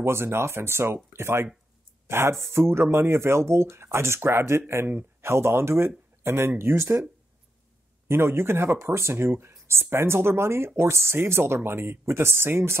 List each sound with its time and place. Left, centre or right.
0.0 s speech: right
8.1 s speech: right